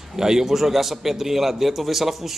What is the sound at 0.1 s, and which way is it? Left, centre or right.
A man's voice, centre.